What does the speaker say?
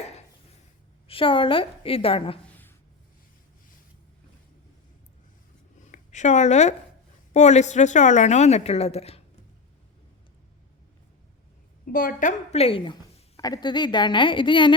Shawl ഇതാണ്. Shawl polyester ഷോളാണ് വന്നിട്ടുള്ളത്. ബോട്ടം പ്ലെയിനും. അടുത്തത് ഇതാണ്. ഇത് ഞാൻ